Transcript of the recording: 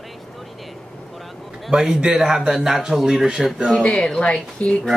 But he did have that natural leadership, though. He did. Like, he